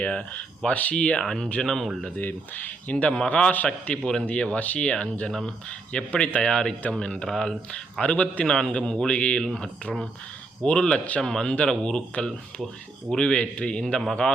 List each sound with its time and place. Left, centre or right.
0.0 s speech: left
0.7 s speech: left
0.9 s speech: centre
2.1 s speech: left
5.3 s speech: centre
5.6 s speech: left
8.0 s speech: left